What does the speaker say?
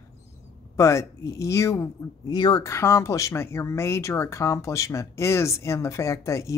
But your accomplishment, your major accomplishment is in the fact that